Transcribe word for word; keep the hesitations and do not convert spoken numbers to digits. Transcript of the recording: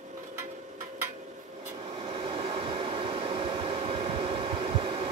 (no speech)